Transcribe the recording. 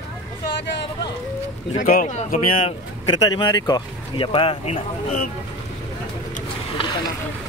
Riko, kau punya kereta di mana, Riko? Iya, Pak. Ini nak.